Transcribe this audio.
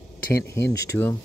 Tent hinge to them.